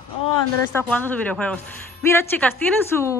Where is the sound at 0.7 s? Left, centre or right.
Centre.